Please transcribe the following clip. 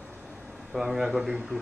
Plumbing according to.